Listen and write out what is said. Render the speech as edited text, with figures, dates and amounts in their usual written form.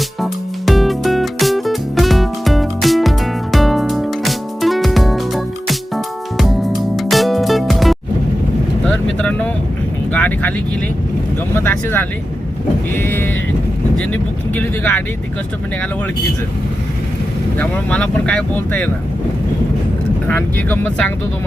तर मित्रांनो, गाडी खाली गेली. गंमत अशी झाली की ज्यांनी बुकिंग केली होती गाडी, ती कस्टमर निघाला ओळखीचं, त्यामुळे मला पण काय बोलता येणार. आणखी गंमत सांगतो तुम्हाला.